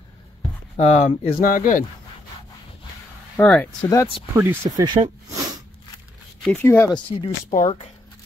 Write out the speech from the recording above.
is not good. All right, so that's pretty sufficient. If you have a Sea-Doo Spark,